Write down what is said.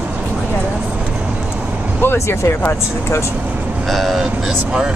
What was your favorite part of the season, Coach? This part.